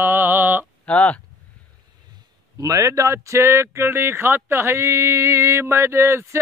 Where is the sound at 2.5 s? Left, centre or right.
Right.